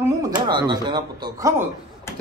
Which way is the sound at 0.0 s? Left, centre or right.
Centre.